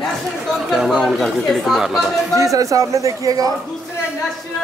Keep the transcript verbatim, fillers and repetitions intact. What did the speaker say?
Camera on करके click मार ला। जी sir, सामने देखिएगा। दूसरे नेशनल।